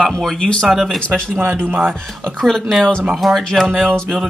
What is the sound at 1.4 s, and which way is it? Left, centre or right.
Speech, right.